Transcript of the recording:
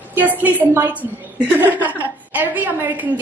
Yes, please enlighten me. Every American